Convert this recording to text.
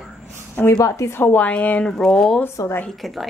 And we bought these Hawaiian rolls so that he could